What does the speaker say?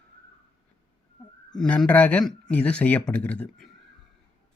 நன்றாக இது செய்யப்படுகிறது.